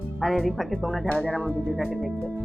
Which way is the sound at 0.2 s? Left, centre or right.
Centre.